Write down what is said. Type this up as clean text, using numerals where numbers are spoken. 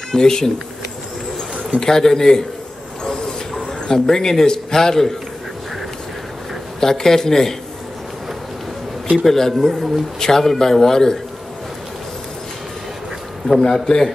Nation in Cadenet. I'm bringing this paddle, Lheidli people that travel by water from Natle.